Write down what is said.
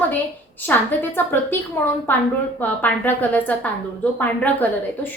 मध्ये शांततेचा प्रतीक म्हणून पांढरा कलरचा तांदूळ, जो पांढरा कलर आहे तो.